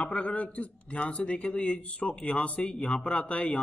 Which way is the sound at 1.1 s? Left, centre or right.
Left.